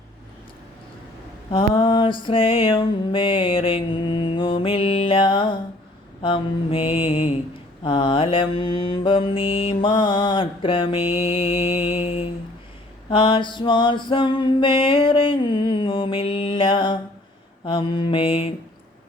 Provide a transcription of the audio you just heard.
ആശ്രയം വേറെങ്ങുമില്ല അമ്മേ, ആലംബം നീ മാത്രമേ. ആശ്വാസം വേറെങ്ങുമില്ല അമ്മേ.